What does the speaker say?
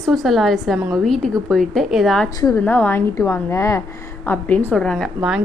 ரசூல் ஸல்லல்லாஹு அலைஹி வஸல்லம் அவங்க வீட்டுக்கு போயிட்டு ஏதாச்சும் இருந்தால் வாங்கிட்டு வாங்க அப்படின்னு சொல்கிறாங்க.